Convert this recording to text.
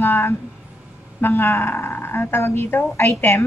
Mga ano tawag dito? Item.